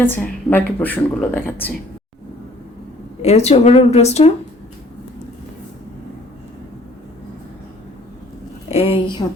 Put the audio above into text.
আছে, বাকি পোর্শনগুলো দেখাচ্ছি। এই হচ্ছে ওভারঅল ড্রেসটা। এই।